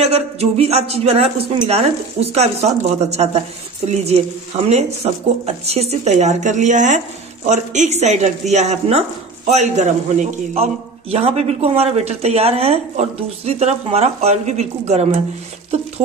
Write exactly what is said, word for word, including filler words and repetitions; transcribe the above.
अगर जो भी आप चीज बना रहे हैं उसमें मिला रहे हैं तो उसका भी स्वाद बहुत अच्छा आता है। तो लीजिए, हमने सबको अच्छे से तैयार कर लिया है और एक साइड रख दिया है अपना ऑयल गर्म होने के लिए। अब यहाँ पे बिल्कुल हमारा बैटर तैयार है और दूसरी तरफ हमारा ऑयल भी बिल्कुल गर्म है। तो।